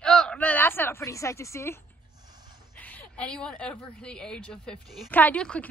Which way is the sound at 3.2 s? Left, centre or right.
Centre.